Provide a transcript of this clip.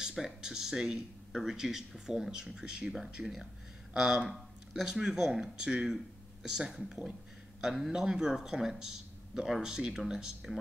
Expect to see a reduced performance from Chris Eubank Jr. Let's move on to a second point. A number of comments that I received on this in my